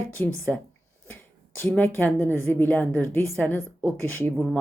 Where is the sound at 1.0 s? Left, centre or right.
Left.